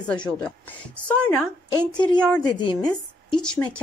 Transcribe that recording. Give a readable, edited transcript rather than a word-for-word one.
Peyzaj oluyor. Sonra interior dediğimiz iç mekan.